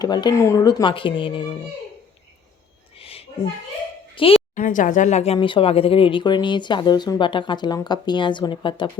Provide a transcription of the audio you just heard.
পাল্টে নুন হলুদ মাখিয়ে নিয়ে নেব। কি এখানে যা যা লাগে আমি সব আগে থেকে রেডি করে নিয়েছি। আদা রসুন বাটা, কাঁচা লঙ্কা, পেঁয়াজ, ধনেপাতা।